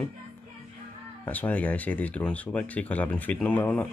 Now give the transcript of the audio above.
That's why the guy said he's grown so big, see, because I've been feeding him well on it.